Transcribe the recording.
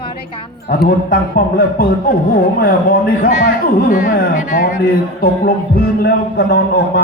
อาทวนตั้งป้อมแล้วเปิดโอ้โหแม่บอลนี่เข้าไปแม่บอลนี่ตกลงพื้นแล้วกระดอนออกมา